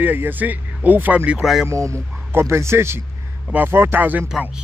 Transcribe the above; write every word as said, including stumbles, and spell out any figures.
Yɛ yɛse owu family kura yɛ mɔ ɔmo compensation about four thousand pounds.